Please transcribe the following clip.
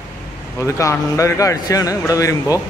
അപ്പോൾ ഇത് കാണേണ്ട ഒരു കാഴ്ചയാണ് ഇവിടെ വരുമ്പോൾ.